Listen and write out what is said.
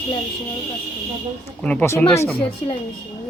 সেলাই মেশিনেরও কাজ করি। কোনো পছন্দ আছে আপনার? সেলাই মেশিন।